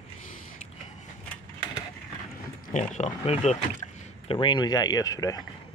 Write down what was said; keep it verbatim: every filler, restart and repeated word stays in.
Yeah, so there's the, the rain we got yesterday.